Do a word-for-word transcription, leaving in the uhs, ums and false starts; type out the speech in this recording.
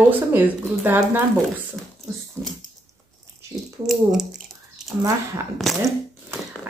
Bolsa mesmo, grudado na bolsa, assim, tipo, amarrado, né?